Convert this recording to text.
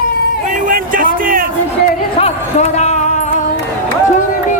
We want justice. বাংলাদেশের ছাত্ররা।